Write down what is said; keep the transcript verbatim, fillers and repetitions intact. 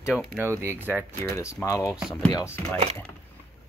Don't know the exact year of this model. Somebody else might.